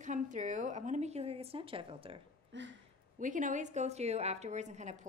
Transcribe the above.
Come through. I want to make you look like a Snapchat filter. We can always go through afterwards and kind of pull.